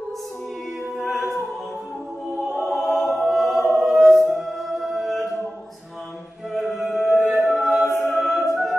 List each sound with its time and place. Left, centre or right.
0.9 s a capella: centre
2.4 s opera: centre
2.8 s choir: centre
3.2 s a capella: centre
3.7 s choir: centre
4.4 s music: centre
6.5 s music: centre